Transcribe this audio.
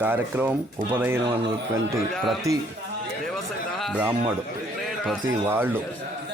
కార్యక్రమం ఉపనయనం అన్నటువంటి ప్రతి బ్రాహ్మడు, ప్రతి వాళ్ళు.